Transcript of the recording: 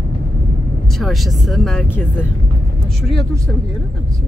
Çarşısı, merkezi. Şuraya dursan bir yere de.